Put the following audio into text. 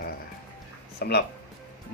สำหรับ